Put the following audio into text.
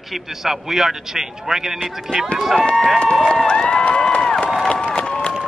Keep this up. We are the change. We're going to need to keep this up, okay?